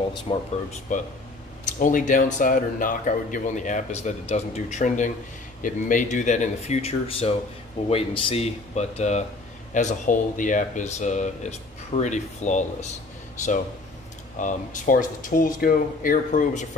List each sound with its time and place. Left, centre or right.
0.3 s a man's voice: left
14.4 s a man's voice: left